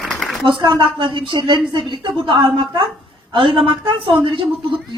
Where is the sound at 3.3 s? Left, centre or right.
Right.